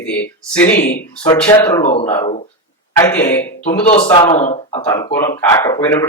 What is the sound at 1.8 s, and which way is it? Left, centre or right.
Speech, left.